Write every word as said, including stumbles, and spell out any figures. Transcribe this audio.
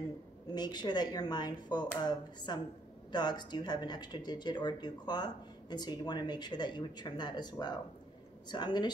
Make sure that you're mindful of some dogs do have an extra digit or dewclaw, and so you wanna make sure that you would trim that as well. So I'm gonna